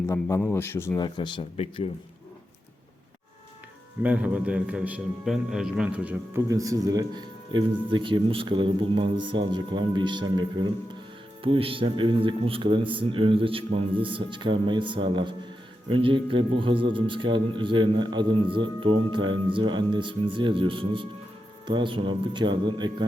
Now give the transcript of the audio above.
Bana ulaşıyorsunuz arkadaşlar. Bekliyorum. Merhaba değerli kardeşlerim. Ben Ercüment Hoca. Bugün sizlere evinizdeki muskaları bulmanızı sağlayacak olan bir işlem yapıyorum. Bu işlem evinizdeki muskaların sizin önünüze çıkarmayı sağlar. Öncelikle bu hazırladığımız kağıdın üzerine adınızı, doğum tarihinizi ve anne isminizi yazıyorsunuz. Daha sonra bu kağıdın ekran